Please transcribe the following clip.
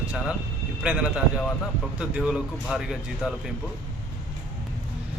Channel. ఇప్పుడైనా తాజా వార్త, ప్రభుత్వ ఉద్యోగులకు భారీగా జీతాల పెంపు.